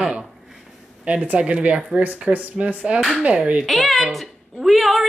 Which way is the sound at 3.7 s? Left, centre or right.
Centre.